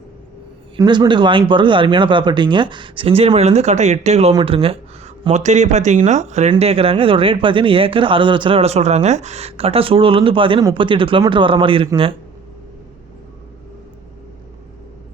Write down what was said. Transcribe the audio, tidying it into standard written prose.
இன்வெஸ்ட்மெண்ட்டுக்கு வாங்கி போகிறது அருமையான ப்ராப்பர்ட்டிங்க. செஞ்சேரிமலையிலேருந்து கரெக்டாக 8 கிலோமீட்டருங்க. மொத்த ஏரியா பார்த்தீங்கன்னா 2 ஏக்கராங்க. இதோட ரேட் பார்த்தீங்கன்னா ஏக்கர் 60 லட்ச ரூபா விலை சொல்கிறாங்க. கரெக்டாக சூலூர்லேருந்து பார்த்தீங்கன்னா 38 கிலோமீட்டர் வர்ற மாதிரி இருக்குங்க.